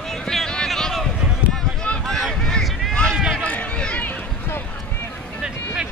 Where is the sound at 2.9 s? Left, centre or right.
Centre.